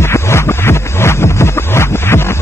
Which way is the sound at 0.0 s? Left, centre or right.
Left.